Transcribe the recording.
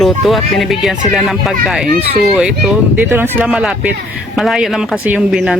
Luto at binibigyan sila ng pagkain. So ito, dito lang sila malapit. Malayo naman kasi yung binan.